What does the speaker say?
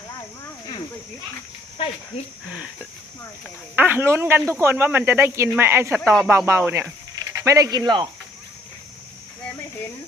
ใกล้คิด อ่ะลุ้นกันทุกคนว่ามันจะได้กินไหมไอ้สตอเบาๆเนี่ย ไม่ได้กินหรอก แม่ไม่เห็น